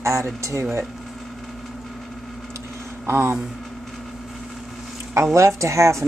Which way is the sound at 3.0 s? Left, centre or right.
Right.